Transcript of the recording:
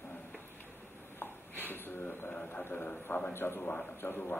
就是它的阀板浇筑完。